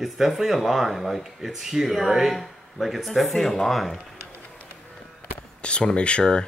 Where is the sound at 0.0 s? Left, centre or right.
Centre.